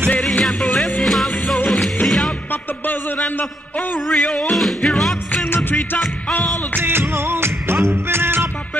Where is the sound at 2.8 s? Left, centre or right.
Left.